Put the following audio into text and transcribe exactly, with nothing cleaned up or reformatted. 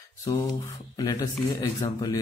So let us see an example.